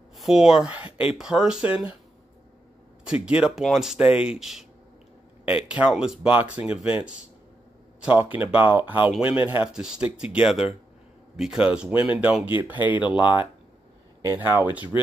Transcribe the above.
For a person to get up on stage at countless boxing events talking about how women have to stick together because women don't get paid a lot and how it's really